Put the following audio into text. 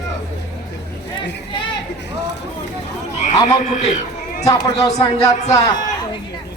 अमोल कुटे, चापडगाव संघाचा.